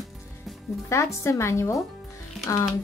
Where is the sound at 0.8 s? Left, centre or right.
Left.